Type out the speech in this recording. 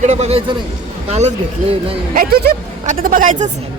इकडे बघायचं नाही, कालच घेतले नाही. ए, तू चुप, आता तर बघायचंच.